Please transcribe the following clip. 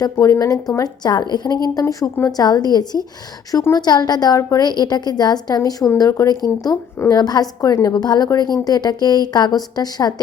পরিমাণে তোমার চাল। এখানে কিন্তু আমি শুকনো চাল দিয়েছি। শুকনো চালটা দেওয়ার পরে এটাকে জাস্ট আমি সুন্দর করে কিন্তু ভাঁজ করে নেব। ভালো করে কিন্তু এটাকে এই কাগজটার সাথে।